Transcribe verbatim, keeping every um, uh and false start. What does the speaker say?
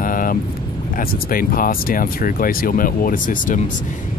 Um, as it's been passed down through glacial meltwater systems.